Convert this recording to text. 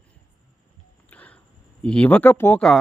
ఇవ్వకపోక.